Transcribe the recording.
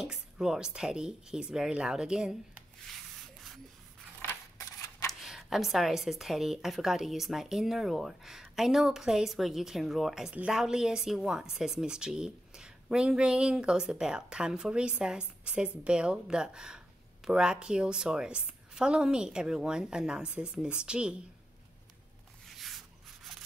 Thanks, roars Teddy. He's very loud again. I'm sorry, says Teddy. I forgot to use my inner roar. I know a place where you can roar as loudly as you want, says Miss G. Ring, ring goes the bell. Time for recess, says Bill the Brachiosaurus. Follow me, everyone, announces Miss G.